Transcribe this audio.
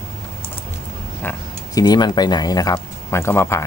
ทีนี้มันไปไหนนะครับ มันก็มาผ่าน